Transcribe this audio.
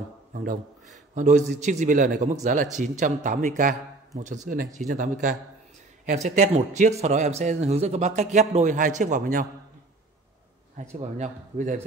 Bằng đồng. Đôi chiếc JBL này có mức giá là 980k, 1,5 này, 980k. Em sẽ test một chiếc, sau đó em sẽ hướng dẫn các bác cách ghép đôi hai chiếc vào với nhau. Hai chiếc vào với nhau. Bây giờ em sẽ